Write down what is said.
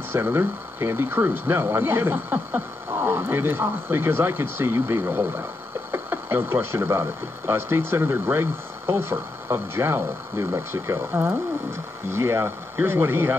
Senator Candy Cruz. No, I'm kidding. Oh, that's awesome. Because I could see you being a holdout. No question about it. State Senator Greg Hofer of Jal, New Mexico. Oh. Yeah. Here's what he has.